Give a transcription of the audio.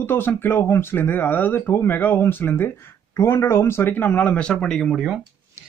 2000 kilo ஓம்ஸ்லேருந்து, அதாவது 2 mega ஓம்ஸ்லேருந்து 200 ohms வரைக்கும் நம்மளால் மெஷர் பண்ணிக்க முடியும்.